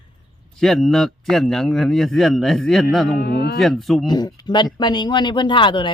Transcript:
เซียนนักเซียนหยังนี่เซียนไหนเซียนหน้าหนองหงเซียนซุ่ม บัดนี้งวดนี้เพิ่นท่าตัวใด